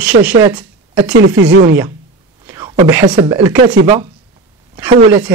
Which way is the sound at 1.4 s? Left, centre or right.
Right.